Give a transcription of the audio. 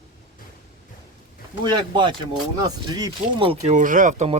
Ну, як бачимо, у нас дві помилки вже автоматично.